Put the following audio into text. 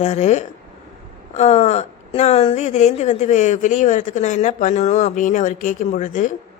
நான் வந்து இதுலேருந்து வந்து வெளியே வர்றதுக்கு நான் என்ன பண்ணணும் அப்படின்னு அவர் கேட்கும் பொழுது.